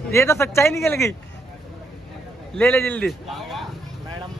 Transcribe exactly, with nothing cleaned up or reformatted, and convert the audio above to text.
ये तो सच्चाई निकल गई। ले ले जल्दी। मैडम।